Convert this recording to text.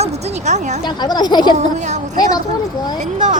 붙으니까 그냥. 그냥 달고 다녀야겠다. 그냥 뭐 왜 나 초원이 좋아해? 맨날.